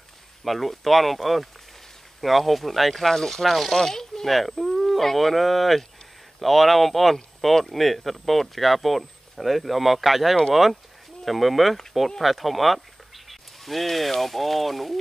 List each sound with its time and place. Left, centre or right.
0.4 s speech: centre
3.4 s speech: centre
3.7 s speech: centre
4.4 s speech: centre
13.3 s a sound: centre
14.2 s speech: centre